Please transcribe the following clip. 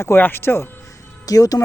কই আসছো? কেউ তোমরা।